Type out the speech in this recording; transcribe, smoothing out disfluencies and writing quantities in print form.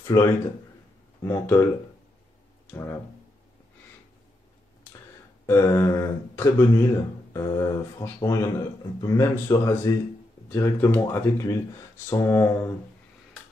Floyd, menthol, voilà. Très bonne huile. Franchement, on peut même se raser directement avec l'huile sans